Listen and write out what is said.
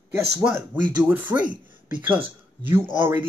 Guess what? We do it free because you already